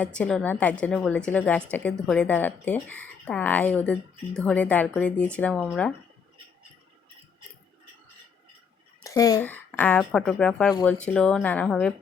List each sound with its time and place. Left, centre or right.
0.0 s a woman's voice: centre
9.0 s a woman's voice: centre